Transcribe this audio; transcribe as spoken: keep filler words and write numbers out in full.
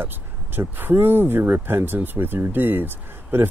To prove your repentance with your deeds. But if